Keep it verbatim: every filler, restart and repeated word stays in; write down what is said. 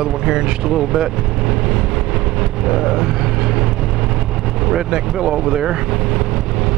One here in just a little bit. Uh, Redneck Villa over there.